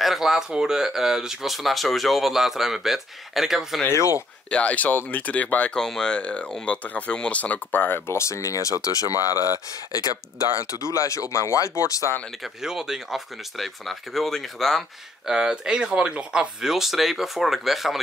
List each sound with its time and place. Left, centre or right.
0.0 s speech: centre
3.9 s speech: left
4.5 s speech: centre
5.8 s speech: centre; by 12.0 s left
12.6 s speech: centre